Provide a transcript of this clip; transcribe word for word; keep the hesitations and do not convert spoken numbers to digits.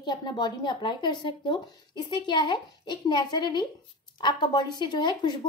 अपना बॉडी में अप्लाई कर सकते हो। इससे क्या है, एक नेचुरली आपका बॉडी से जो है खुशबू।